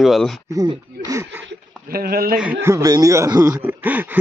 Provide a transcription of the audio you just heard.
Benibal.